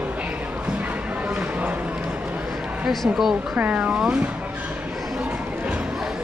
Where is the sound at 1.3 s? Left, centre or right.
Centre.